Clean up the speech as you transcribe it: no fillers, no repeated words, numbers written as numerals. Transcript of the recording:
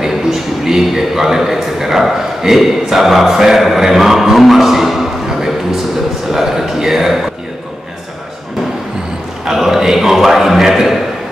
Des douches publiques, des toilettes, etc. Et ça va faire vraiment un marché avec tout ce que cela requiert comme installation. Alors, et on va y mettre.